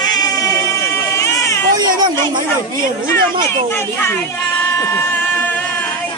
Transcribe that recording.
Oye, bang mai wai pie, lu le ma to li.